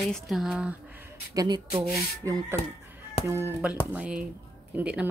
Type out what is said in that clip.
Guys, na ganito yung may hindi naman.